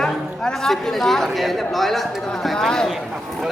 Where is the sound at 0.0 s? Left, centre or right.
Centre.